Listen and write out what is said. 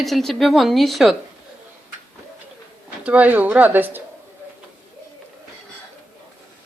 Тебе вон несет твою радость.